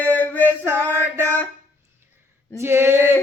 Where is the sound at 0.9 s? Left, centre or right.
Right.